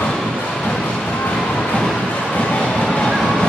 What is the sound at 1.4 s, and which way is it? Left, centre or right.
Music, centre.